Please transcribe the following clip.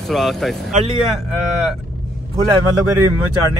सुराख था इसमें। कर लिया फुल है, मतलब कि रिम में चढ़ने।